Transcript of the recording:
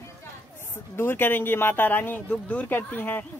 दूर करेंगी। माता रानी दुख दूर करती हैं।